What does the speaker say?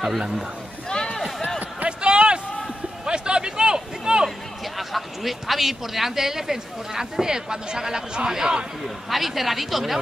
Hablando. ¡Puestos! ¡Puestos, Mico! ¡Mico! Javi, por delante del defensa, por delante de él cuando salga la próxima vez. Javi, cerradito, mira.